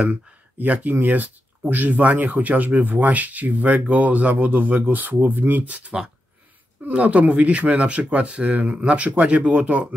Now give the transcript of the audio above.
Jakim jest używanie chociażby właściwego zawodowego słownictwa. No to mówiliśmy na przykład, na przykładzie było to.